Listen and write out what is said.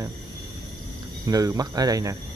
ngừ mắt ở đây nè.